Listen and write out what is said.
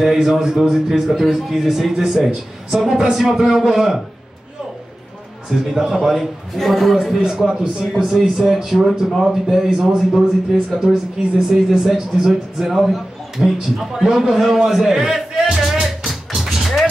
10, 11, 12, 13, 14, 15, 16, 17. Só mão pra cima pro Young Gohan. Vocês me dão trabalho, hein? 1, 2, 3, 4, 5, 6, 7, 8, 9, 10, 11, 12, 13, 14, 15, 16, 17, 18, 19, 20. Young Gohan 1 a 0.